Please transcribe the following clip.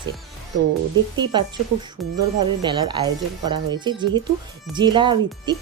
তো দেখতেই পাচ্ছ খুব সুন্দরভাবে মেলার আয়োজন করা হয়েছে, যেহেতু জেলা ভিত্তিক।